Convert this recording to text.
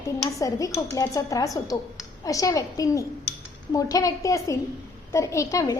व्यक्तींना सर्दी खोकल्याचा त्रास होतो अशा व्यक्तींनी, मोठ्या व्यक्ती असतील तर एका वेळेस.